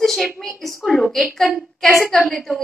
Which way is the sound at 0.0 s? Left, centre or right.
Centre.